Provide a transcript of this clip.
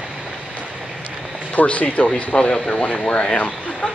Poor Cito, he's probably out there wondering where I am.